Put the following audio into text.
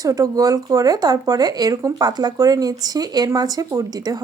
ছোট গোল করে তারপরে এরকম পাতলা করে নিচ্ছি, এর মাঝে পুর দিতে হবে।